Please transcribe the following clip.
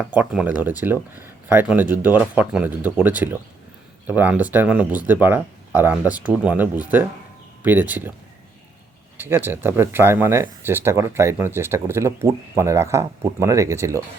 কট মানে ধরেছিল, ফাইট মানে যুদ্ধ করা, ফট মানে যুদ্ধ করেছিল। তারপর আন্ডারস্ট্যান্ড মানে বুঝতে পারা, আর আন্ডারস্টুড মানে বুঝতে পেরেছিল, ঠিক আছে। তারপরে ট্রাই মানে চেষ্টা করা, ট্রাইড মানে চেষ্টা করেছিল, পুট মানে রাখা, পুট মানে রেখেছিল।